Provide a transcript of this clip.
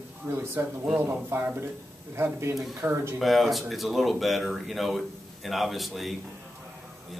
Really setting the world on fire, but it had to be an encouraging. Well, it's a little better, you know, and obviously, you